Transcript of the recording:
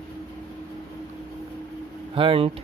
Hunt.